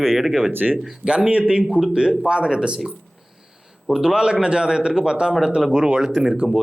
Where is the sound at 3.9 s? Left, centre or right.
Right.